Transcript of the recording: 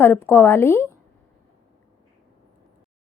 కలుపుకోవాలి.